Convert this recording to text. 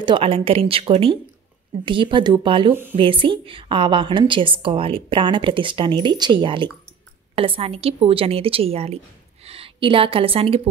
అలంకరించుకొని దీపధూపాలు వేసి ఆవాహనం చేసుకోవాలి. ప్రాణప్రతిష్ఠ అనేది చెయ్యాలి. కలశానికి పూజ అనేది చెయ్యాలి. ఇలా కలశానికి.